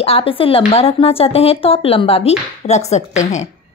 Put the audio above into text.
आप इसे लंबा रखना चाहते हैं तो आप लंबा भी रख सकते हैं।